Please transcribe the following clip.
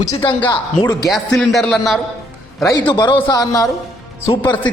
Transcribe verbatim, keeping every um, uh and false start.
ఉచితంగా మూడు గ్యాస్ సిలిండర్లు అన్నారు, రైతు భరోసా అన్నారు, సూపర్ సిక్స్.